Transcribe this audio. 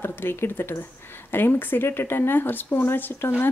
പാത്രത്തിലേക്ക് എടുത്തിട്ടത്. അല്ലെങ്കിൽ മിക്സിയിലിട്ടിട്ട് തന്നെ ഒരു സ്പൂൺ വെച്ചിട്ടൊന്ന്.